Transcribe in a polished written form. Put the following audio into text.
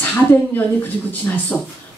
400년이 그리고 지났어.